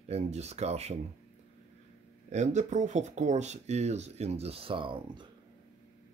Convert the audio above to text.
And discussion. And the proof, of course, is in the sound.